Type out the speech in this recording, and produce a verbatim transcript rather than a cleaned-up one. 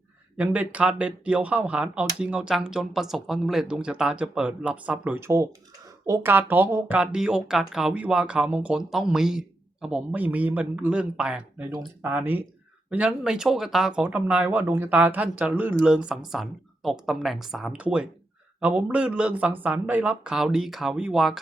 อย่างเด็ดขาดเด็ดเดี่ยวห้าวหาญเอาจริงเอาจังจนประสบความสำเร็จดวงชะตาจะเปิดรับทรัพย์โดยโชค โอกาสทองโอกาสดีโอกาสข่าววิวาข่าวมงคลต้องมีครับผมไม่มีมันเรื่องแปลกในดวงชะตานี้ เพราะฉะนั้นในโชคชะตาของทำนายว่าดวงชะตาท่านจะลื่นเริงสังสรรค์ตกตำแหน่งสามถ้วย ครับผมลื่นเริงสังสรรค์ได้รับข่าวดีข่าววิวา